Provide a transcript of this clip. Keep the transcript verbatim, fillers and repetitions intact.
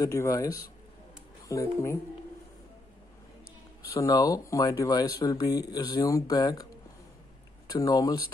The device, let me. So now my device will be zoomed back to normal state.